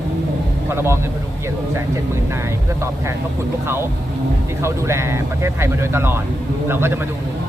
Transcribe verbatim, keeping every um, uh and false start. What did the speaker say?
พรบเงินผดุงเกียรติ หกแสนเจ็ดหมื่น นาย เพื่อตอบแทนพระคุณพวกเขา ที่เขาดูแลประเทศไทยมาโดยตลอด เราก็จะมาดู